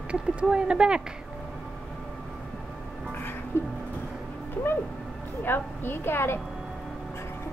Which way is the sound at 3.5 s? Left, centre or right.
Left.